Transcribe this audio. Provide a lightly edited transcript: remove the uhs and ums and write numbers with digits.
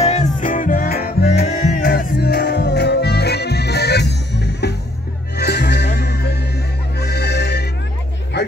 Es una negación.